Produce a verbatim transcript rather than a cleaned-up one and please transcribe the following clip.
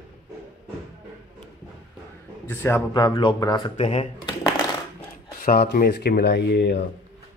जिससे आप अपना व्लॉग बना सकते हैं। साथ में इसके मिला है ये।